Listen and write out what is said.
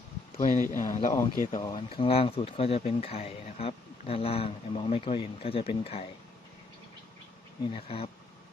ถ้วยละอองเกสรข้างล่างสุดก็จะเป็นไข่นะครับ ด้านล่างแต่มองไม่ค่อยเห็นก็จะเป็นไข่ นี่นะครับ